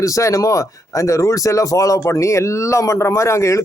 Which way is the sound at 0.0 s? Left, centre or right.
Left.